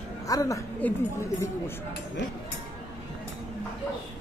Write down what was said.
আরে না, এদিকে এদিকে বসো।